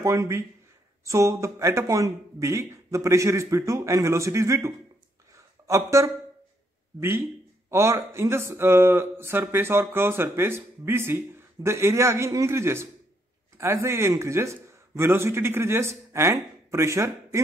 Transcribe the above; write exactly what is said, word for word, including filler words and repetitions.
Point B. So the, at a point B, the pressure is P two and velocity is V two. After B, or in the uh, surface or curved surface B C, the area again increases. As the area increases, velocity decreases and pressure